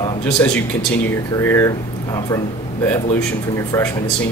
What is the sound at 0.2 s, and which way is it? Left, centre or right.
Speech, centre.